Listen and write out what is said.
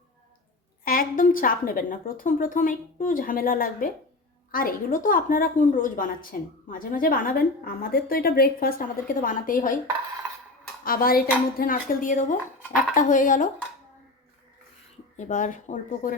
একদম চাপ নেবেন না, প্রথম প্রথম একটু ঝামেলা লাগবে। আর এগুলো তো আপনারা কোন রোজ বানাচ্ছেন, মাঝে মাঝে বানাবেন। আমাদের তো এটা ব্রেকফাস্ট, আমাদেরকে তো বানাতেই হয়। আবার এটার মধ্যে নারকেল দিয়ে দেবো, একটা হয়ে গেল। এবার অল্প করে।